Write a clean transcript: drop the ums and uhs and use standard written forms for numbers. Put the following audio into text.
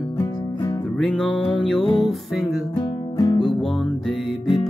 The ring on your finger will one day be.